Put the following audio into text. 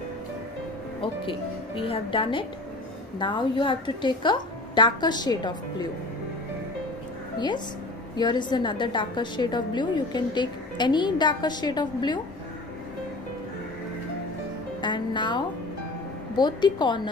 Okay, we have done it. Now you have to take a darker shade of blue. Yes, here is another darker shade of blue. You can take any darker shade of blue. And now both the corners.